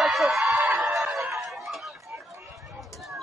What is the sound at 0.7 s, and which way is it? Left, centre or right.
Music, centre.